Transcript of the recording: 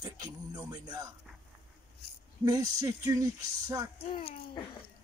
Vèk ine noména. Mins c'èst unique sac.